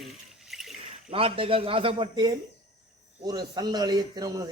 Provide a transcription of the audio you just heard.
நாட்டுக்காக ஆசைப்பட்டேன், ஒரு சண்டாளியை திருமணம்.